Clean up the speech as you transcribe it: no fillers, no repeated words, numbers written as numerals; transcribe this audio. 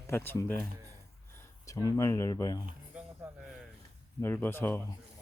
밭인데 정말 넓어요. 넓어서.